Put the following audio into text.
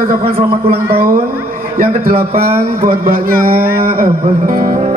Ucapkan selamat ulang tahun yang ke-8 buat mbaknya.